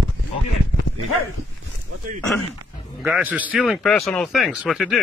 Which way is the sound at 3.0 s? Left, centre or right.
Centre.